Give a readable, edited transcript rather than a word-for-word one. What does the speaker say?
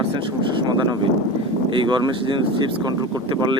সমস্যার সমাধান হবে। এই গরমের season thrips control করতে পারলে।